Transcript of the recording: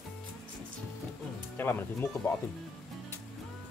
Chắc là mình phải múc cái vỏ thêm.